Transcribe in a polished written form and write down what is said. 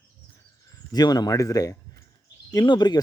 ಜೀವನ ಮಾಡಿದರೆ ಇನ್ನೊಬ್ಬರಿಗೆ.